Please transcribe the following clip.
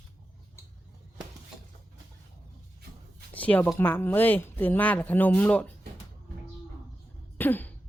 เสี่ยวบักหม่ำเอ้ย ตื่นมาแล้วขนมโลด.